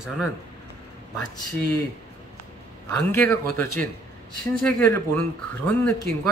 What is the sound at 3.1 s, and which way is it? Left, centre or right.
Speech, centre.